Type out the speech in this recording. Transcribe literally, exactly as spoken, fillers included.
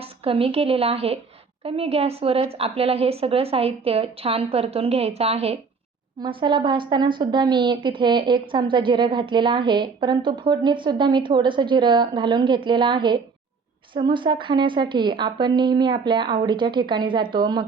कमी केलेला आहे. कमी गॅसवरच आपल्याला हे सगळं साहित्य छान परतून घ्यायचं आहे. मसाला भाजताना सुद्धा मी तिथे एक चमचा जिरं घातलेला आहे, परंतु फोडणीतसुद्धा मी थोडंसं जिरं घालून घेतलेलं आहे. समोसा खाण्यासाठी आपण नेहमी आपल्या आवडीच्या ठिकाणी जातो. मग.